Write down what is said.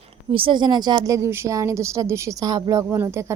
विसर्जनाच्या आदल्या दिवशी आणि दुसऱ्या दिवशीचा हा ब्लॉग बनवते. कारण.